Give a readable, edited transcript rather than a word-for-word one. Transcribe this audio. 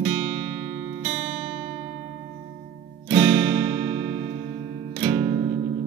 (no speech)